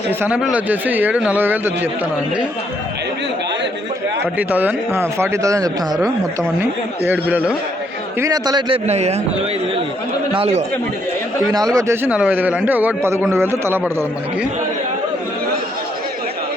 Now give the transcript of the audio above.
ఈ సన్న పిల్లలు వచ్చేసి 7 40,000 చెప్తున్నారండి. 40,000, 40,000 చెప్తున్నారు మొత్తం అన్ని ఏడు పిల్లలు. ఇవి నా తల ఎట్లా చెప్పినాయి? నాలుగు. ఇవి నాలుగు వచ్చేసి 45,000, అంటే ఒకటి 11,000తో తల పడుతుంది మనకి.